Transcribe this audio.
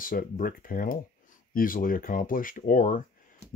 Set brick panel, easily accomplished, or